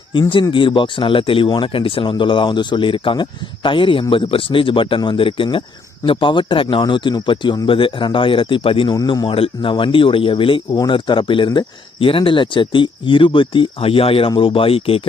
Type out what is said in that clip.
Engine gear box நல்ல தெளிவான condition வந்துள்ளதாக வந்து சொல்லியிருக்காங்க. Tyre 80% button வந்திருக்குங்க. இந்த power track 439 2011 model. இந்த வண்டியுடைய விலை ஓனர் தரப்பிலிருந்து 2,25,000 ரூபாய் கேட்க.